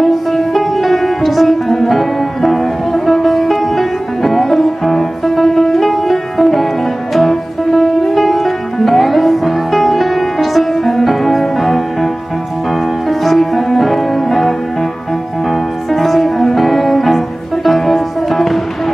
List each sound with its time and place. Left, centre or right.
0.6 s music: centre
13.2 s music: centre
15.9 s music: centre